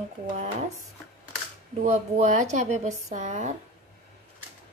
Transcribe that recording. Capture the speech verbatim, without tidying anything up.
Kuas, dua buah cabai besar.